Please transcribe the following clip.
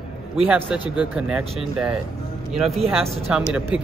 We have such a good connection that, you know, if he has to tell me to pick